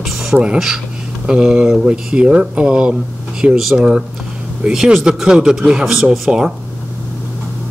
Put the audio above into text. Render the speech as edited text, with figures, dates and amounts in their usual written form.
Fresh right here. Here's the code that we have so far.